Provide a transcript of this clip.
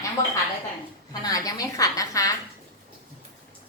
ยังบ่ขัดเลยจ้ะขนาดยังไม่ขัดนะคะ